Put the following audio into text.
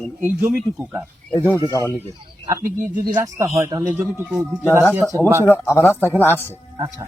এই জমিটুকু কার? এই জমিটুকু আমার নিজের। আপনি কি যদি রাস্তা হয় তাহলে জমিটুকু দিতে রাজি আছেন? অবশ্যই, আমার রাস্তা এখানে আছে। আচ্ছা।